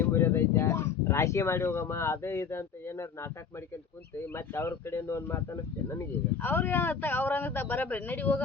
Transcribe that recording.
ಮುರಿಯೋದೈತೆ, ರಾಶಿ ಮಾಡಿ ಹೋಗಮ್ಮ, ಅದು ಇದು ಅಂತ ಏನಾರು ನಾಟಕ ಮಾಡ್ಕೊಂತ ಕುಂತು ಮತ್ತೆ ಅವ್ರ ಕಡೆಯಿಂದ ಒಂದು ಮಾತು ಅನಿಸ್ತೆ ನನಗೀಗ. ಅವ್ರ ಅವ್ರ ಬರಬರಿ ನಡಿ ಹೋಗ.